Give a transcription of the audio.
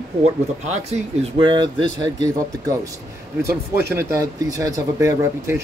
Port with epoxy is where this head gave up the ghost. And it's unfortunate that these heads have a bad reputation.